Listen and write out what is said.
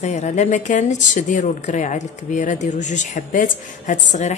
لا ما كانتش ديروا القريعه الكبيرة، ديروا جوج حبات، هاد الصغيرة.